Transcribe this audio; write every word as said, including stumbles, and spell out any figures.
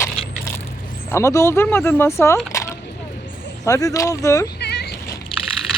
Ama doldurmadın Masal. Hadi doldur.